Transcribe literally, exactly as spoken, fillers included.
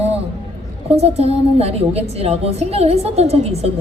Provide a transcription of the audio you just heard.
콘서트 하는 날이 오겠지라고 생각을 했었던 적이 있었는데.